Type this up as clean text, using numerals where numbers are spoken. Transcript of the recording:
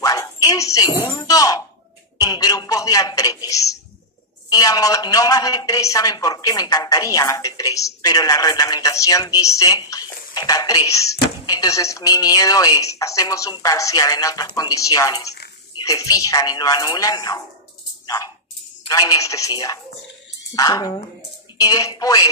El segundo en grupos de a 3. No más de 3, ¿saben por qué? Me encantaría más de 3, pero la reglamentación dice hasta 3. Entonces mi miedo es, hacemos un parcial en otras condiciones y se fijan y lo anulan, no, no hay necesidad. ¿Ah? Y después,